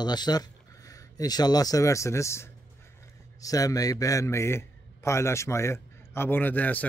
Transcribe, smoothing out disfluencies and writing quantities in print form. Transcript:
Arkadaşlar, İnşallah seversiniz. Sevmeyi, beğenmeyi, paylaşmayı, abone değilseniz.